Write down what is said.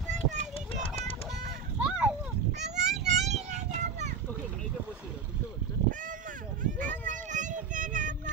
গাড়িতে বসিয়ে দাও, বুঝতে পারছেন?